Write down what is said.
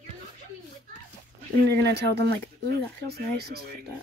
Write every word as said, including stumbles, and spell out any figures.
And you're gonna tell them like, ooh, that feels nice and stuff like that.